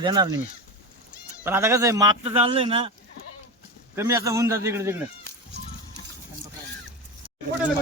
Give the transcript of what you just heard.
देणार नाही मी. पण आता कसं आहे, माप तर चाललंय ना, कमी असं होऊन जातं इकडे तिकडे.